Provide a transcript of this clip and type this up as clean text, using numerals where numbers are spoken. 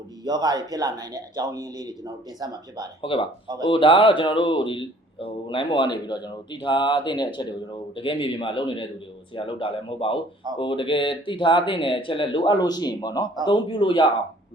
ဒီရောဂါတွေဖြစ်လာနိုင်တဲ့အကြောင်းရင်းလေးတွေကျွန်တော်တို့တင်ဆက်မှာဖြစ်ပါတယ်။ ဟုတ်ကဲ့ပါ။ ဟုတ်ကဲ့။ ဟိုဒါကတော့ကျွန်တော်တို့ဒီဟို line ပေါ်ကနေပြီးတော့ကျွန်တော်တို့တိထားတဲ့အချက်တွေကိုကျွန်တော်တို့တကယ်မြေပြင်မှာလုပ်နေတဲ့သူတွေကိုဆရာလုပ်တာလည်းမဟုတ်ပါဘူး။ဟိုတကယ်တိထားတဲ့အချက်လက်လိုအပ်လို့ရှိရင်ပေါ့နော်အသုံးပြုလို့ရအောင်။